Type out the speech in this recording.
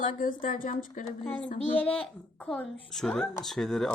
Göstereceğim çıkarabilirsem. Yani bir yere koymuştu. Şöyle şeyleri.